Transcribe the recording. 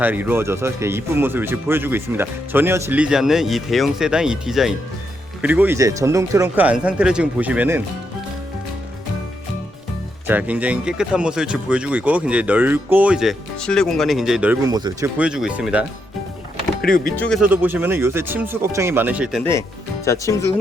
잘 이루어져서 이렇게 이쁜 모습을 지금 보여주고 있습니다. 전혀 질리지 않는 이 대형 세단 이 디자인. 그리고 이제 전동 트렁크 안 상태를 지금 보시면은 자, 굉장히 깨끗한 모습을 지금 보여주고 있고 굉장히 넓고 이제 실내 공간이 굉장히 넓은 모습 지금 보여주고 있습니다. 그리고 밑쪽에서도 보시면은 요새 침수 걱정이 많으실 텐데, 자, 침수.